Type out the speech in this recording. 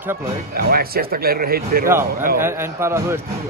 Keflavík. Já, ekki sérstaklega eru heitir. Já, en bara, þú veist,